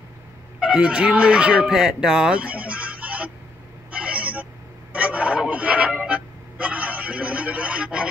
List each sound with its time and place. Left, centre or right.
0.6 s speech: centre
3.9 s a sound: centre
4.9 s music: centre